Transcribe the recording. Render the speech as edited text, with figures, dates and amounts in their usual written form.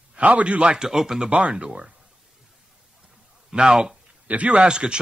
How would you like to open the barn door? Now, if you ask a